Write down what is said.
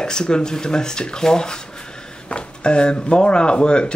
Hexagons with domestic cloth. More artwork.